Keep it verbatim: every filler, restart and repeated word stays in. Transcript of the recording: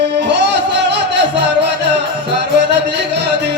हो सळा ते सर्वन सर्व नदी.